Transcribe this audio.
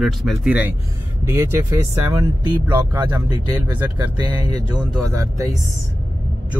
Updates मिलती रहें। DHA phase 7 T block का आज हम डिटेल विजिट करते हैं। ये जून 2023।